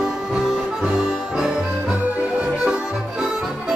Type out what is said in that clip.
(no speech)